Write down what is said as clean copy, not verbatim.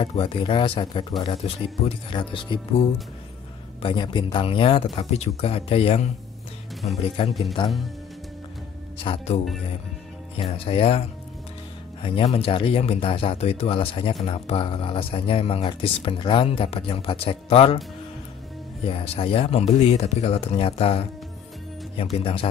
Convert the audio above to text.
2 tera seharga 200.000, 300.000, banyak bintangnya, tetapi juga ada yang memberikan bintang 1 ya. Ya, saya hanya mencari yang bintang 1 itu alasannya kenapa. Kalau alasannya emang harddisk beneran dapat yang 4 sektor, ya saya membeli. Tapi kalau ternyata yang bintang